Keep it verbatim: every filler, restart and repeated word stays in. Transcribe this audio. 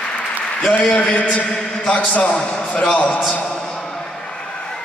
Jag är evigt tacksam för allt.